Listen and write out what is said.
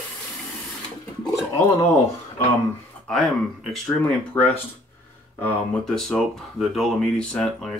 So all in all, I am extremely impressed with this soap, the Dolomiti scent. Like I